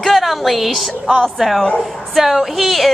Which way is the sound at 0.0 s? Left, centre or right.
Centre.